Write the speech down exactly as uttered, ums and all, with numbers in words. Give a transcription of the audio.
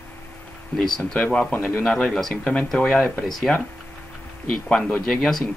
Listo, entonces voy a ponerle una regla. Simplemente voy a depreciar y cuando llegue a